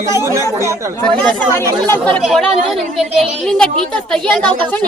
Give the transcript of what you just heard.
ಕೊಡಿ ಅಂತ ಹೇಳ್ತಾರೆ. ಎಲ್ಲ ಸರ್ ಕೊಡ ಅಂತ ನಿಮ್ಗೆ ಇಲ್ಲಿಂದ ಟೀಚರ್ಸ್ ತೆಗಿಯಂತ ಅವಕಾಶ.